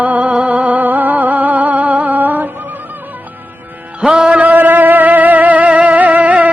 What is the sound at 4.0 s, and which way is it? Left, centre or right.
Music, centre.